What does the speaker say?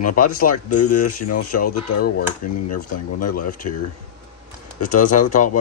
I just like to do this, you know, show that they were working and everything when they left here. This does have the talk.